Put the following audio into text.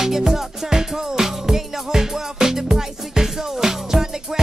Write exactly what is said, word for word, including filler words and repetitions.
Your talk turn cold. Gain the whole world for the price of your soul. Trying to grab.